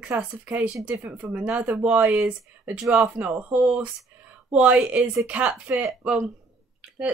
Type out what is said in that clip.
Classification different from another? Why is a giraffe not a horse? Why is a cat fit? Well,